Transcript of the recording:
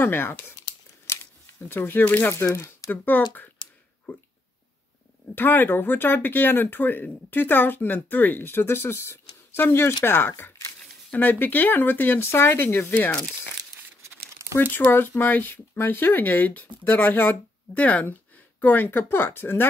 Formats. And so here we have the book title, which I began in 2003. So this is some years back. And I began with the inciting event, which was my hearing aid that I had then going kaput. And